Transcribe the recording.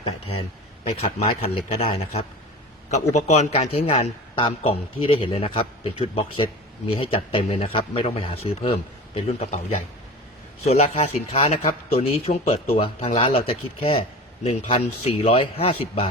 แปะแทนไปขัดไม้ขัดเหล็กก็ได้นะครับ กับอุปกรณ์การใช้งานตามกล่องที่ได้เห็นเลยนะครับ เป็นชุด box set มีให้จัดเต็มเลยนะครับ ไม่ต้องไปหาซื้อเพิ่มเป็นรุ่นกระเป๋าใหญ่ ส่วนราคาสินค้านะครับ ตัวนี้ช่วงเปิดตัวทางร้านเราจะคิดแค่ 1,450 บาท